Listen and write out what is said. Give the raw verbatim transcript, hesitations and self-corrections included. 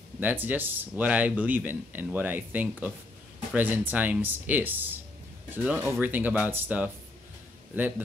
That's just what I believe in and what I think of present times is. So don't overthink about stuff. Let the